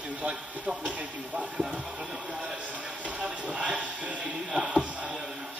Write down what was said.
It was like stopping the cake in the back.